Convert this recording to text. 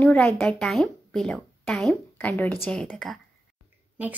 You write the time below. Time കണ്ടുപിടിച്ച് എഴുതുക. Next.